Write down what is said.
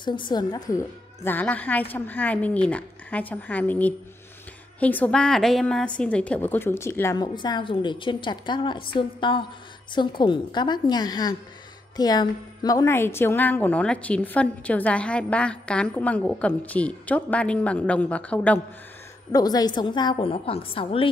Xương sườn các thứ, giá là 220.000 ạ, 220.000. Hình số 3 ở đây em xin giới thiệu với cô chú anh chị là mẫu dao dùng để chuyên chặt các loại xương to, xương khủng các bác nhà hàng. Thì mẫu này chiều ngang của nó là 9 phân, chiều dài 23, cán cũng bằng gỗ cẩm chỉ, chốt 3 đinh bằng đồng và khâu đồng. Độ dày sống dao của nó khoảng 6 ly.